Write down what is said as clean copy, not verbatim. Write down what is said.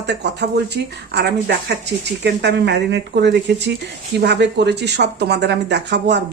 কথা বলছি আর আমি দেখাচ্ছি চিকেনটা আমি ম্যারিনেট করে রেখেছি, কিভাবে করেছি সব তোমাদের আমি দেখাবো আর।